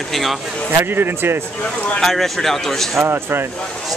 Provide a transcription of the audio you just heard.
Ping off. How'd you do at NCAAs? I redshirt outdoors. Oh, that's right.